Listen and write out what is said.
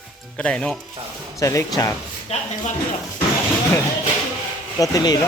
ก็ได้เนาะ ใส่เหล็กฉาก จัดให้วัดเนี่ย ลอตเตอรี่